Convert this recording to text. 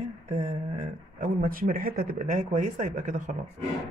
أول ما تشمي ريحتها تبقى لها كويسة، يبقى كده خلاص.